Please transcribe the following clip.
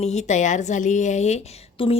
ही तयार झाली आहे. तुम्ही.